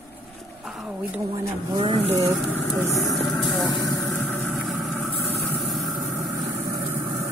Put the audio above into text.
Oh, we don't want to burn it because.